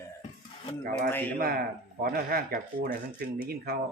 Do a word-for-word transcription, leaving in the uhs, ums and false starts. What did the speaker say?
มัน กะว่าสิมาขอแนวทางจากปูในซึ่งซึ่งได้ยินเขา